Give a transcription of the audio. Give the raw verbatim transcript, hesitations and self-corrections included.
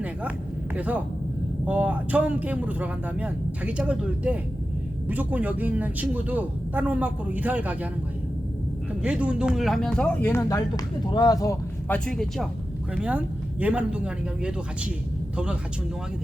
애가. 그래서 어, 처음 게임으로 돌아간다면 자기 짝을 돌 때 무조건 여기 있는 친구도 다른 one marker로 이사를 가게 하는 거예요. 그럼 얘도 운동을 하면서 얘는 날 또 크게 돌아와서 맞춰야겠죠. 그러면 얘만 운동이 아닌 게 아니고 얘도 같이 더불어서 같이 운동하게 돼요.